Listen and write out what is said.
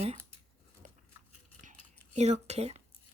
이렇게.